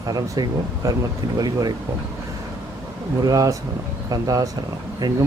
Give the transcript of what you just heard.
அறம் செய்வோம், கர்மத்தின் வழி குறைப்போம். முருகாசரணம், கந்தாசரணம். எங்கும்.